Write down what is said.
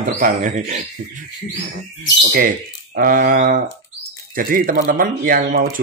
Terbang. Oke, jadi teman-teman yang mau jual.